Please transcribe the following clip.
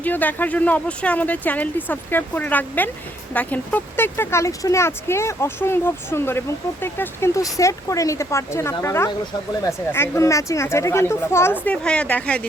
Video দেখার জন্য অবশ্যই আমাদের চ্যানেলটি সাবস্ক্রাইব করে রাখবেন। দেখেন প্রত্যেকটা কালেকশনে আজকে অসম্ভব সুন্দর এবং প্রত্যেকটা কিন্তু সেট করে নিতে পারছেন আপনারা। এগুলো সবগুলো ম্যাচিং আছে। একদম ম্যাচিং আছে। এটা কিন্তু ফলস দিয়ে ভাইয়া দেখায়।